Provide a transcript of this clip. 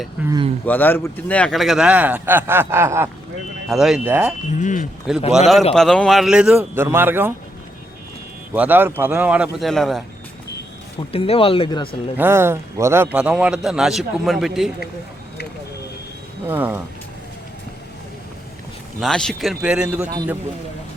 గోదావరి పుట్టిందే అక్కడ కదా, అర్థమైందా? వీళ్ళు గోదావరి పదం వాడలేదు, దుర్మార్గం. గోదావరి పదమే వాడకపోతే ఎలారా? పుట్టిందే వాళ్ళ దగ్గర అసలు. గోదావరి పదం వాడద్దా? నాసిక్ కుమ్మని పెట్టి. నాసిక్ అని పేరు ఎందుకు వచ్చింది చెప్పు?